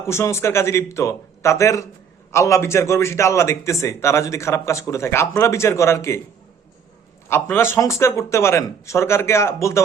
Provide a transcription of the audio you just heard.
কুসংস্কার কাজে লিপ্ত, তাদের আল্লাহ বিচার করবে, সেটা আল্লাহ দেখতেছে। তারা যদি খারাপ কাজ করে থাকে, আপনারা বিচার করার কে? আপনারা সংস্কার করতে পারেন, সরকারকে বলতে।